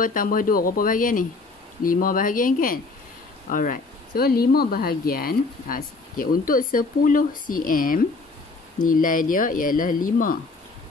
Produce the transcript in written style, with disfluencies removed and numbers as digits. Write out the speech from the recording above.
Tambah 2, berapa bahagian ni? 5 bahagian kan? Alright. So, 5 bahagian. Okay, untuk 10 cm, nilai dia ialah 5.